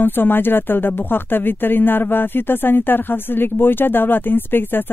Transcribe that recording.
So'm ajratildi. Bu haqda Veterinar va fitosanitar xavfsizlik bo'yicha davlat inspeksiyasi.